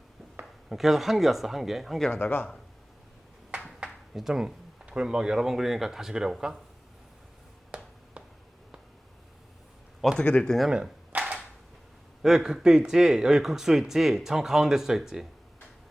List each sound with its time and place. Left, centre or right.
0.7 s speech: centre
2.1 s speech: left
3.8 s speech: centre
7.7 s a sound: centre
10.2 s speech: centre
10.7 s speech: centre
11.1 s a sound: right
12.2 s speech: centre